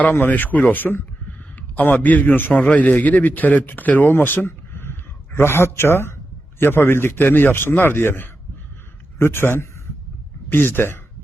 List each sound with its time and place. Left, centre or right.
0.0 s a man's voice: left